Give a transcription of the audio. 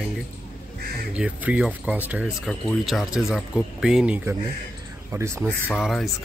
ये free of cost है, इसका कोई चार्जेस आपको पे नहीं करने। और इसमें सारा इसका।